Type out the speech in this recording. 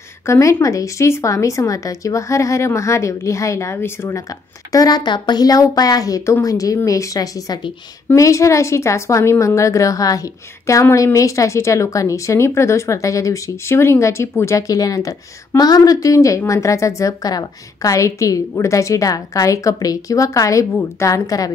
कमेंटमध्ये श्री स्वामी समर्थ किंवा हर हर महादेव लिहायला विसरू नका. तर आता पहिला उपाय आहे तो म्हणजे मेष राशीसाठी. मेष राशीचा स्वामी मंगळ ग्रह आहे, त्यामुळे मेष राशीच्या लोकांनी शनी प्रदोष व्रताच्या दिवशी शिवलिंगाची पूजा केल्यानंतर महामृत्युंजय मंत्राचा जप करावा. काळे तीळ, उडदाची डाळ, काळे कपडे किंवा काळे बूट दान करावे.